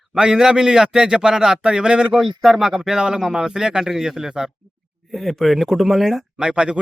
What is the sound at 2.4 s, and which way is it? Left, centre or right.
Speech, centre.